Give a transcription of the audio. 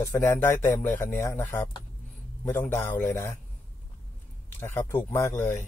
ไฟแนนซ์ได้เต็มเลยคันนี้นะครับ ไม่ต้องดาวน์เลยนะครับ ถูกมากเลย